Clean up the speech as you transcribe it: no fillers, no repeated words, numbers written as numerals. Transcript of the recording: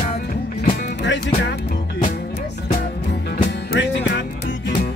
Crazy got boogie. Crazy got boogie.